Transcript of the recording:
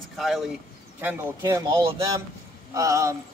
Kylie, Kendall, Kim, all of them.